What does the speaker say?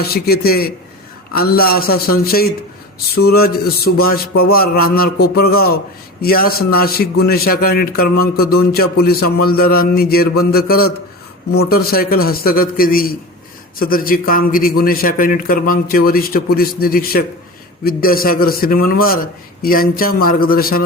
नाशिक येथे आणला असा संशयित सूरज सुभाष पवार, राहणार कोपरगाव, यास नाशिक गुन्हे शाखा युनिट क्रमांक 2च्या पोलीस अंमलदारांनी जेरबंद करत मोटरसायकल हस्तगत केली. सदरची कामगिरी गुन्हे शाखा युनिट क्रमांकचे वरिष्ठ पोलीस निरीक्षक विद्यासागर श्रीमनवार यांच्या मार्गदर्शनात.